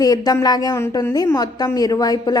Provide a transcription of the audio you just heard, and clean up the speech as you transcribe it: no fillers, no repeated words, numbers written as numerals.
తీర్థంలాగే ఉంటుంది. మొత్తం ఇరువైపులా.